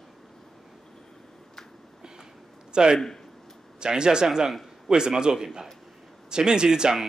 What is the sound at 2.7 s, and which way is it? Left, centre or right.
A man's voice, right.